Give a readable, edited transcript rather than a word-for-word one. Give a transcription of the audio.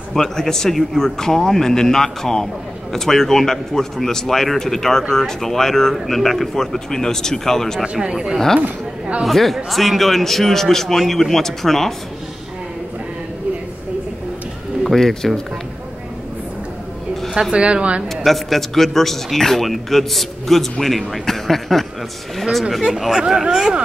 But like I said, you were calm and then not calm. That's why you're going back and forth from this lighter to the darker to the lighter, and then back and forth between those two colors, back and forth. Ah, good. So you can go ahead and choose which one you would want to print off. कोई एक choose कर। That's a good one. That's good versus evil, and good's winning right there. Right? That's a good one. I like that.